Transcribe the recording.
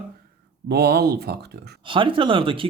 Doğal faktör. Haritalardaki